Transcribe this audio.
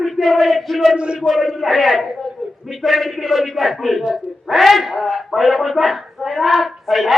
Picture 102 मुली पोरं झाले आहेत. मित्रांनी तिकडे बघितले असतील. हं? पहिला कोणता? सैराट.